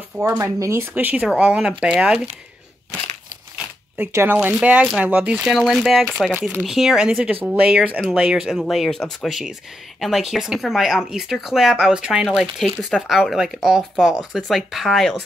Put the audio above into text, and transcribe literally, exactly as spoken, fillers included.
Before, my mini squishies are all in a bag, like Jenalyn bags, and I love these Jenalyn bags, so I got these in here, and these are just layers and layers and layers of squishies. And like here's something for my um Easter collab. I was trying to like take the stuff out, and like it all falls. So it's like piles.